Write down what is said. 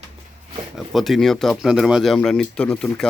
প্রতিনিয়ত আপনাদের মাঝে আমরা নিত্য নতুন কাজ।